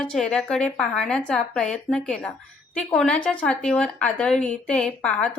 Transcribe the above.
चेहऱ्याकडे पाहण्याचा प्रयत्न केला. ती कोणाच्या छातीवर आदळली ते पाहात.